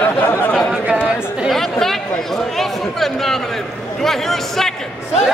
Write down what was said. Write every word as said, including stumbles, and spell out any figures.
Bob Backley has also been nominated. Do I hear a second?